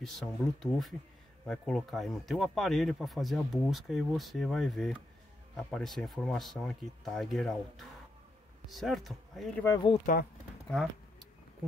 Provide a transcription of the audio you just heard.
Opção Bluetooth, vai colocar aí no teu aparelho para fazer a busca e você vai ver aparecer a informação aqui, Tiger Auto, certo? Aí ele vai voltar, tá?